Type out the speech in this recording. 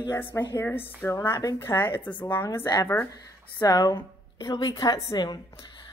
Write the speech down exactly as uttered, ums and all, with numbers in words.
Yes, my hair has still not been cut. It's as long as ever, so it'll be cut soon.